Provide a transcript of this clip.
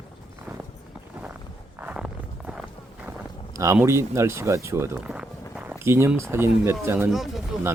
아무리 날씨가 추워도 기념사진 몇 장은.